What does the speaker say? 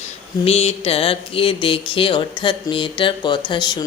মেয়েটাকে দেখে, অর্থাৎ মেয়েটার কথা শুনে।